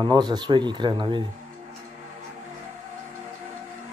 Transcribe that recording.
Нозе све ги крена, види.